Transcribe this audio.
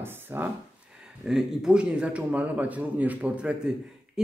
I później zaczął malować również portrety.